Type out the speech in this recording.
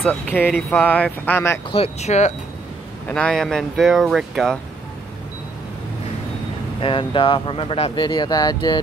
What's up, K85? I'm at Kwik Trip, and I am in Billerica. And remember that video that I did?